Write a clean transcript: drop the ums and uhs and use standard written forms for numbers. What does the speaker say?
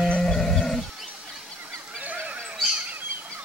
(no speech)